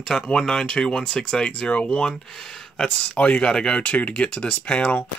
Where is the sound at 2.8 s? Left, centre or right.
Centre.